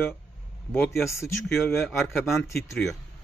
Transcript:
Bot yazısı çıkıyor ve arkadan titriyor.